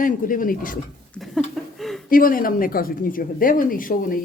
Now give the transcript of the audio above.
Знаємо, куди вони пішли. І вони нам не кажуть нічого, де вони і що вони.